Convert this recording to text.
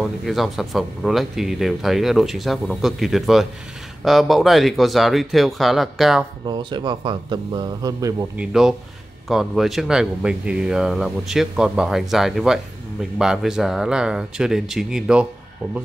Những cái dòng sản phẩm của Rolex thì đều thấy là độ chính xác của nó cực kỳ tuyệt vời. Mẫu này thì có giá retail khá là cao, nó sẽ vào khoảng tầm hơn 11.000 đô. Còn với chiếc này của mình thì là một chiếc còn bảo hành dài như vậy, mình bán với giá là chưa đến 9.000 đô, một mức.